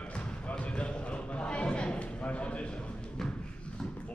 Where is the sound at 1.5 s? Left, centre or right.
Left.